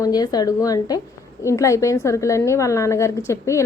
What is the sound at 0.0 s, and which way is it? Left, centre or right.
A woman's voice, centre.